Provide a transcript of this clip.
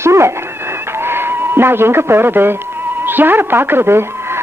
இல்ல, நான் எங்க போறது, யார பாக்குறது?